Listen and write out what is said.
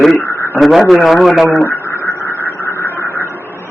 Aba,